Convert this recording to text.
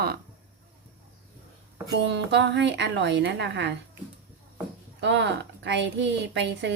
ปรุงก็ให้อร่อยนั่นแหละค่ะ ก็ใครที่ไปซื้อ